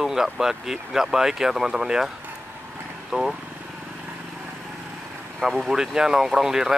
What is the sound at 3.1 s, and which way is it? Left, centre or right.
Speech, centre.